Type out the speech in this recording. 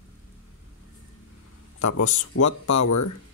Tapos, watt power.